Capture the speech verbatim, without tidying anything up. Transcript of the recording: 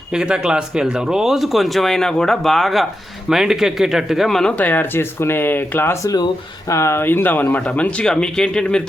మిగతా క్లాస్కి వెళ్దాం. రోజు కొంచెమైనా కూడా బాగా మైండ్కి ఎక్కేటట్టుగా మనం తయారు చేసుకునే క్లాసులు ఇందాం అనమాట. మంచిగా మీకేంటంటే మీరు.